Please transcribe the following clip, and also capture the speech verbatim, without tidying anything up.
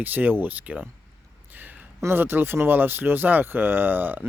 Олексія Оскера. Вона зателефонувала в сльозах. е,